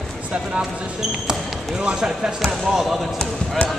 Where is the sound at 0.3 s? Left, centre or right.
Right.